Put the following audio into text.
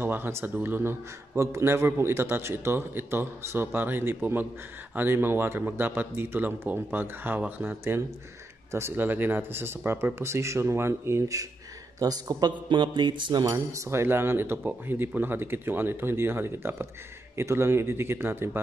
Hawakan sa dulo, no. Wag, never pong itatouch ito. So para hindi po mag ano yung mga water, magdapat dito lang po ang paghawak natin. Tapos ilalagay natin siya sa proper position, 1 inch. Tapos kapag mga plates naman, so kailangan ito po, hindi po nakadikit yung ano ito, hindi nakadikit, dapat ito lang yung ididikit natin.